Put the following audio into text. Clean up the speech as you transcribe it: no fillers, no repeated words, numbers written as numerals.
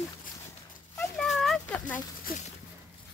Hello, I've got my stick.